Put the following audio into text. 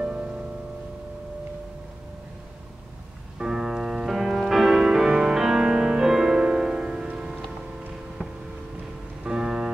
(no speech)